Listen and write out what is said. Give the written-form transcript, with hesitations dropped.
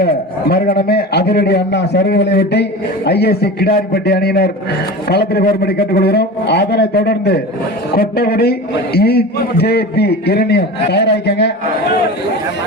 மறுகணமே அதிரடி அண்ணா சருகு விளைவெட்டி ISC Kidaripatti அணியினர் களத்திற்கு வரும்படி கேட்டுக்கொள்கிறோம். அதனைத் தொடர்ந்து கொட்டகுடி EJP இரணியம் தயாராகிக்கங்க.